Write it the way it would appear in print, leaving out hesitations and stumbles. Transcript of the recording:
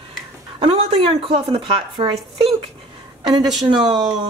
I'm gonna let the yarn cool off in the pot for, I think, an additional